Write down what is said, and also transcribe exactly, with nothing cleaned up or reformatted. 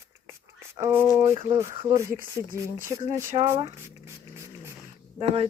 Ой, хлор- хлоргексидинчик сначала. Давай.